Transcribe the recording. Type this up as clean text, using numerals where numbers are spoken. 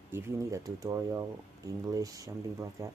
If you need a tutorial, English, something like that.